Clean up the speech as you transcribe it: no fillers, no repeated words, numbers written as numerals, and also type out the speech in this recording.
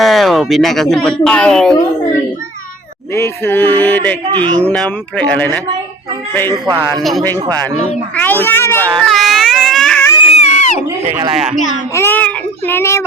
วปีหน้าก็ขึ้นบนเอา นี่คือเด็กหญิงน้ำเพลงอะไรนะ เพลงขวัญเพลงขวัญโอ้ยยิ้มหวาน เพลงอะไรอ่ะ เน่เน่